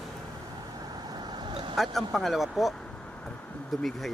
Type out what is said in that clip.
At ang pangalawa po, dumighay.